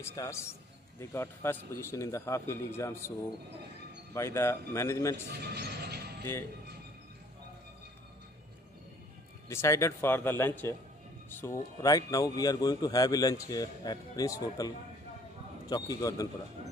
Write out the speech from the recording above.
Stars, they got first position in the half yearly exam. So by the management, they decided for the lunch. So right now we are going to have a lunch at Prince Hotel, Chowki Gordhanpura.